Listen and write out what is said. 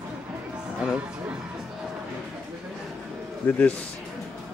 Hallo. Dit is.